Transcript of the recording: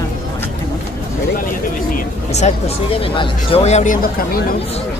Exacto, sígueme. Vale. Yo voy abriendo caminos.